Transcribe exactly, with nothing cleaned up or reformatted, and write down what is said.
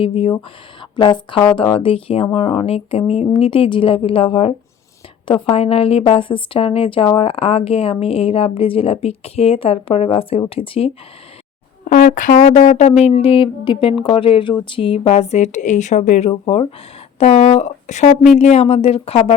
Review plus খাওয়া দাওয়া দেখি আমার অনেক, আমি এমনিতেই জিলাপি লাভার। তো ফাইনালি বাস স্ট্যান্ডে যাওয়ার আগে আমি এই রাবড়ি জিলাপি খেয়ে তারপরে বাসে উঠেছি। আর খাওয়া দাওয়াটা মেইনলি ডিপেন্ড করে রুচি, বাজেট এইসবের উপর। তো সব মিলিয়ে আমাদের খাবার।